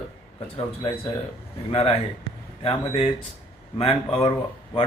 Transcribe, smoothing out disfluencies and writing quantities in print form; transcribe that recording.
कचरा उचलायचं निघणार आहे. त्यामध्येच मॅन पॉवर.